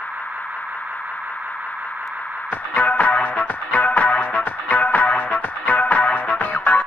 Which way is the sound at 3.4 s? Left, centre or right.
Left.